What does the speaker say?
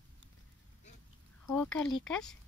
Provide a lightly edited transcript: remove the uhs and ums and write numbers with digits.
Ho, Karlikas?